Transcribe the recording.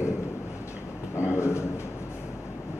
When I heard that.